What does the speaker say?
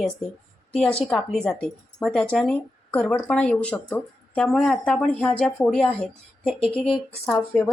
असते ती अशी कापली जाते, मग त्याच्याने करवटपणा येऊ शकतो. त्यामुळे आता आपण ह्या ज्या फोडी आहेत ते एक एक एक साफ व्यवस्थित.